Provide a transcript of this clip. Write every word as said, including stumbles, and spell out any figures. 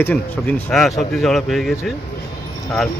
পেয়েছেন সব জিনিস? হ্যাঁ, সব জিনিস আমরা পেয়ে গেছি। আর।